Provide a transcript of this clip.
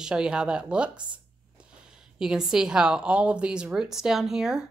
Show you how that looks. You can see how all of these roots down here